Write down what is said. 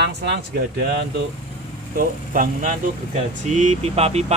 Selang-selang juga ada untuk bangunan, untuk gergaji, pipa-pipa.